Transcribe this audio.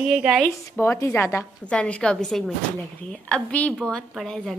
ये गाइस बहुत ही ज़्यादा ज़ानिश को अभी से ही मिर्ची लग रही है, अभी बहुत बड़ा है।